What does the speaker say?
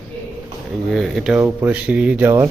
এই যে এটা উপরে সিঁড়ি যাওয়ার।